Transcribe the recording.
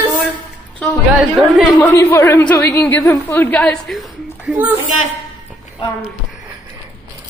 So guys, donate money for him so we can give him food, guys. And guys,